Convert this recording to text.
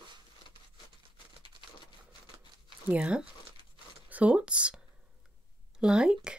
Yeah? Thoughts? Like?